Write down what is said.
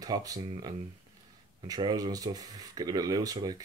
Tops and trousers and stuff getting a bit looser, like.